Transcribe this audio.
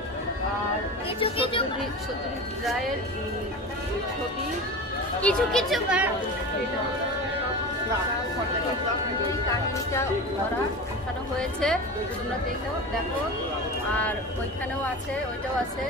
আর কিছু কিছু সত্যজিৎ রায়ের ছবি, কিছু কিছু কাহিনীটা ধরা ওঠানো হয়েছে, তোমরা দেখো দেখো। আর ওইখানেও আছে, ওইটাও আছে।